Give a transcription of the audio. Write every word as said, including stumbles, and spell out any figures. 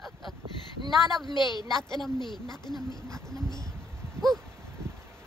None of me, nothing of me, nothing of me, nothing of me. Woo.